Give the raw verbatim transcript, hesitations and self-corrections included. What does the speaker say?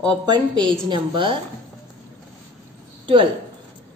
Open page number twelve.